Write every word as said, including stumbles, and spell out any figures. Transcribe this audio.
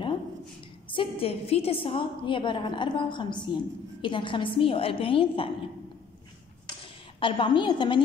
ستة في تسعة هي عبارة عن أربعة وخمسين، إذا خمسمية وأربعين ثانية. أربعمية وثمانين.